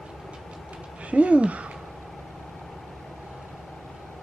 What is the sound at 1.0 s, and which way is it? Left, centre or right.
Speech, right.